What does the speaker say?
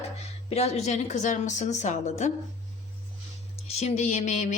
Biraz üzerinin kızarmasını sağladım. Şimdi yemeğimi